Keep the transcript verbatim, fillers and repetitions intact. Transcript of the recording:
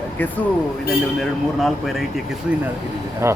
ಕೆಸು ಇದರಲ್ಲಿ ಒಂದು ಎರಡು ಮೂರು ನಾಲ್ಕು ವೆರೈಟಿಯ ಕೆಸುವಿನ ಇದಿದೆ. ಹಾಂ.